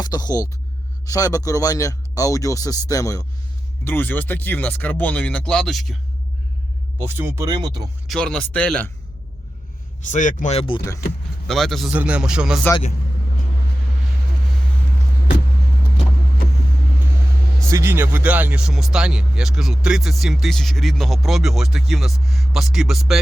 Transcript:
Автохолд, шайба керування аудіосистемою. Друзі, ось такі в нас карбонові накладочки по всьому периметру, чорна стеля. Все як має бути. Давайте зазирнемо, що в нас ззаді. Сидіння в ідеальнішому стані, я ж кажу, 37 тисяч рідного пробігу, ось такі в нас паски безпеки.